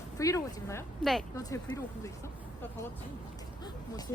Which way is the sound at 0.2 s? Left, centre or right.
Centre.